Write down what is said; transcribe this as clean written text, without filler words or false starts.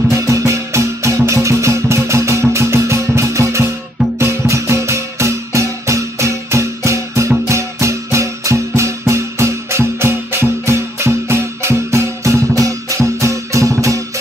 (no speech)